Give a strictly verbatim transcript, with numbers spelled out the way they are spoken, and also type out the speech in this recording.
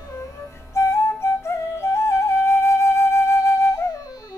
(no speech)